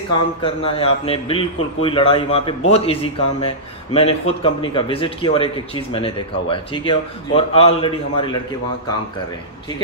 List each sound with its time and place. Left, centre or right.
0.1 s a man's voice: centre